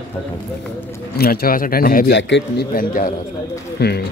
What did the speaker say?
अच्छा खासा ठंड है भी। जैकेट नहीं पहन के आ रहा था।